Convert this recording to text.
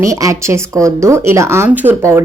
Add చేసుకోవద్దు. ఇలా amchur powder.